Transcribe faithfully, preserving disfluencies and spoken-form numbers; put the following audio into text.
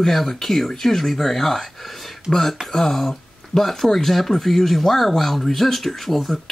Have a Q. It's usually very high. But, uh, but for example, if you're using wire wound resistors, well, the